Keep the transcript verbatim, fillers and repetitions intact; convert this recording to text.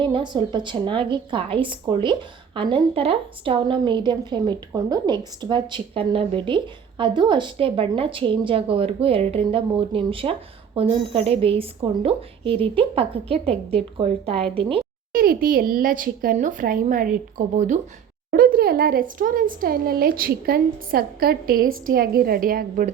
ಎಣ್ಣೆನ ಸ್ವಲ್ಪ ಚೆನ್ನಾಗಿ ಕಾಯಿಸ್ಕೊಳ್ಳಿ. ಅನಂತರ ಸ್ಟವ್ನ ಮೀಡಿಯಮ್ ಫ್ಲೇಮ್ ಇಟ್ಕೊಂಡು ನೆಕ್ಸ್ಟ್ ಬ್ಯಾಚ್ ಚಿಕನ್ನ ಬಿಡಿ. ಅದು ಅಷ್ಟೇ, ಬಣ್ಣ ಚೇಂಜ್ ಆಗೋವರೆಗೂ ಎರಡರಿಂದ ಮೂರು ನಿಮಿಷ ಒಂದೊಂದು ಕಡೆ ಬೇಯಿಸ್ಕೊಂಡು ಈ ರೀತಿ ಪಕ್ಕಕ್ಕೆ ತೆಗೆದಿಟ್ಕೊಳ್ತಾ ಇದ್ದೀನಿ. ಈ ರೀತಿ ಎಲ್ಲ ಚಿಕನ್ನು ಫ್ರೈ ಮಾಡಿ ಇಟ್ಕೋಬೋದು. ನೋಡಿದ್ರಿ ಅಲ್ಲ, ರೆಸ್ಟೋರೆಂಟ್ ಸ್ಟೈಲ್ನಲ್ಲೇ ಚಿಕನ್ ಸಖತ್ ಟೇಸ್ಟಿಯಾಗಿ ರೆಡಿ ಆಗಿಬಿಡ್ತು.